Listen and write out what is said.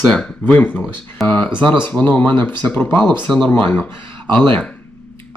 Все, вимкнулось. Зараз воно у мене все пропало, все нормально. Але.